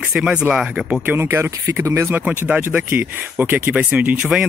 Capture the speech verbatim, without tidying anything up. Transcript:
Que ser mais larga, porque eu não quero que fique da mesma quantidade daqui, porque aqui vai ser onde a gente vai